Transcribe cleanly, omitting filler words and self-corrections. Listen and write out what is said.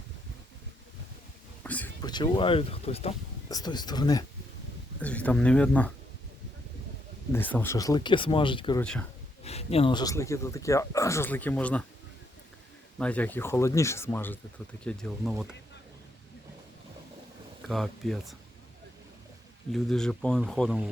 Всі відпочивають, хтось там з тої сторони. Там не видно. Десь там шашлики смажать, коротше. Ні, ну шашлики то таке, а шашлики можна навіть як і холодніше смажити, то таке діло. Ну от. Капець. Люди вже повним ходом.